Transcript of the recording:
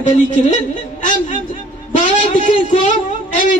Belîkirin. Em bawer dikin ku ew ê.